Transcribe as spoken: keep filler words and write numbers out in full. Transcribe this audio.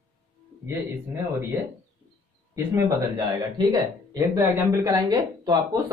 ये इसमें और ये इसमें बदल जाएगा, ठीक है। एक दो एग्जाम्पल कराएंगे तो आपको।